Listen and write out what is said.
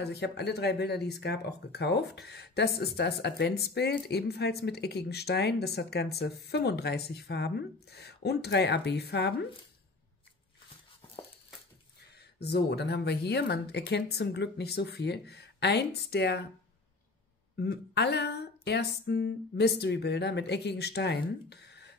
Also ich habe alle drei Bilder, die es gab, auch gekauft. Das ist das Adventsbild, ebenfalls mit eckigen Steinen. Das hat ganze 35 Farben und 3 AB-Farben. So, dann haben wir hier, man erkennt zum Glück nicht so viel, eins der allerersten Mystery-Bilder mit eckigen Steinen.